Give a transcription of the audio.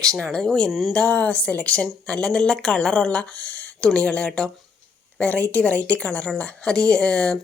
സെക്ഷനാണ്. ഓ, എന്താ സെലക്ഷൻ! നല്ല നല്ല കളറുള്ള തുണികൾ കേട്ടോ. വെറൈറ്റി വെറൈറ്റി കളറുള്ള അത് ഈ.